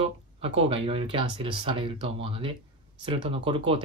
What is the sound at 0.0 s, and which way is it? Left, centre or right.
Speech, right.